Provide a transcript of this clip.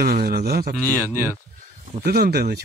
Наверное, да? Так, нет, нет. Вот эта антенна.